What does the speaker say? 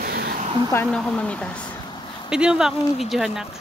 Kung paano ako mamitas. Pwede mo ba akong videohan, nak?